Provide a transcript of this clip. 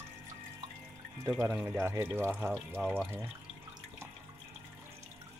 Itu karena ngejahit di bawahnya.